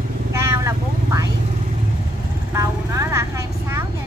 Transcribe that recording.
Cao là 47, bầu nó là 26 nha.